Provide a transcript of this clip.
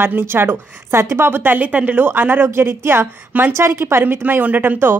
మరణించాడు. సత్యబాబు తల్లిదండ్రులు అనారోగ్యరీత్యా మంచానికి పరిమితమై ఉండటంతో